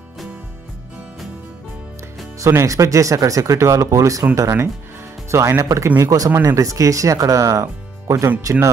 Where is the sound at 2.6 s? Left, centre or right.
Right.